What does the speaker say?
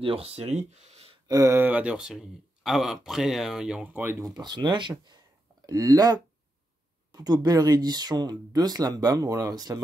Des hors-séries. Des hors-séries. Ah, après, il y a encore les nouveaux personnages. La plutôt belle réédition de Slam Bam. Voilà, Slam.